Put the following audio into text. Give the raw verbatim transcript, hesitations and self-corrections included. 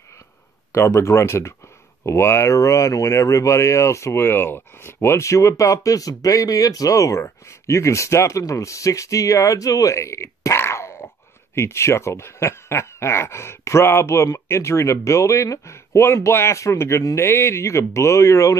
Garber grunted. Why run when everybody else will? Once you whip out this baby, it's over. You can stop them from sixty yards away. Pow! He chuckled. Problem entering a building? One blast from the grenade, and you can blow your own